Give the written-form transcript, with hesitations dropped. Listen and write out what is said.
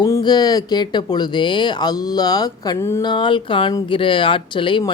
உங்க கேட்ட பொழுதே அல்லாஹ் கண்ணால் காண்கிற ஆற்றலை.